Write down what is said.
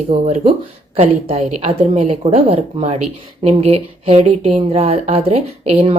ಸಿಗೋವರೆಗೂ ಕಲಿತಾ ಇರಿ. ಅದ್ರ ಮೇಲೆ ಕೂಡ ವರ್ಕ್ ಮಾಡಿ. ನಿಮಗೆ ಹೆರಿಡಿಟಿಯಿಂದ ಆದರೆ ಏನು.